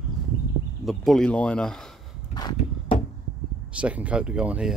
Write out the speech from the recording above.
The Bully Liner second coat to go on here.